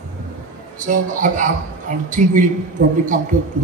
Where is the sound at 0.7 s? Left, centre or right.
Right.